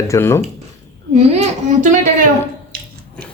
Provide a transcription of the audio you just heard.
জন্য। তুমি এটা খেও।